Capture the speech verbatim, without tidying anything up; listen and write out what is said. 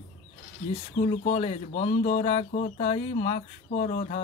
School college বন্ধ রাখো তাই মাস্ক পরো।